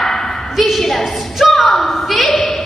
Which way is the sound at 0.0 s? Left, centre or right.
Centre.